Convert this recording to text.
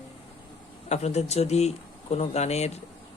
আপনাদের যদি কোনো গানের